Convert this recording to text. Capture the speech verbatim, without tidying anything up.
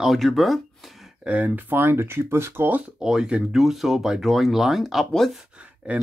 Algebra and find the cheapest cost, or you can do so by drawing line upwards and